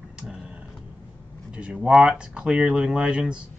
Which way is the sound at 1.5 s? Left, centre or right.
Centre.